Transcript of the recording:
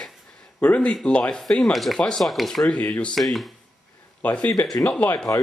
We're in the LiFe mode. So if I cycle through here, you'll see LiFe battery, not LiPo.